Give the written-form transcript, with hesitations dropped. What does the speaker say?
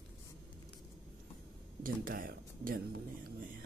Diyan tayo. Diyan muna yan.